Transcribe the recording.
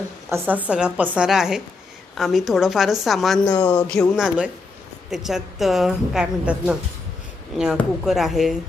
असाच सगळा पसारा आहे. आम्ही थोडंफारच सामान घेऊन आलो आहे. त्याच्यात काय म्हणतात ना, कुकर आहे.